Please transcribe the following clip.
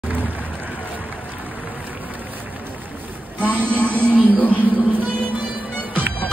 Baila conmigo.